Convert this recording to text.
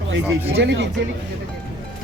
Jellyfish, jellyfish.